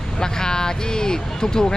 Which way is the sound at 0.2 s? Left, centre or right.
Centre.